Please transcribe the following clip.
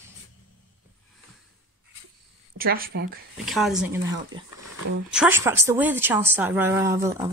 Trash pack. The card isn't going to help you. Oh. Trash pack's the way the channel started. Right, have a.